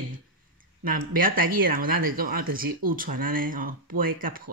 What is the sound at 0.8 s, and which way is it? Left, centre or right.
Speech, right.